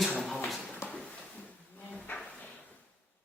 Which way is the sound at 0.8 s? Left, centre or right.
Left.